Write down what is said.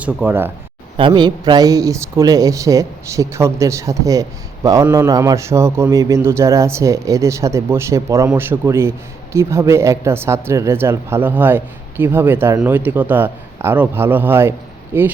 করা। আমি প্রায়ই স্কুলে এসে শিক্ষকদের সাথে বা অন্যান্য আমার সহকর্মীবৃন্দ যারা আছে এদের সাথে বসে পরামর্শ করি, কিভাবে একটা ছাত্রের রেজাল্ট ভালো হয়, কিভাবে তার নৈতিকতা আরও ভালো হয়। এই।